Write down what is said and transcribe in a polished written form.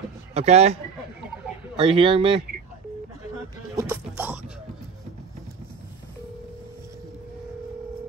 Okay? Are you hearing me? What the fuck?